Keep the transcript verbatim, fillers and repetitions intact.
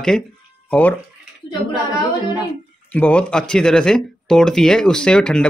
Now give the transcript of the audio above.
के और बहुत अच्छी तरह से तोड़ती है, उससे ठंडक।